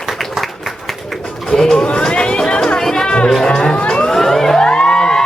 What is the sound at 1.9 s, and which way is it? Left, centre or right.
Music, left.